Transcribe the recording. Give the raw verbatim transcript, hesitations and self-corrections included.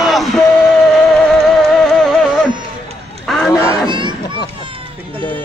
Ampun. Anas.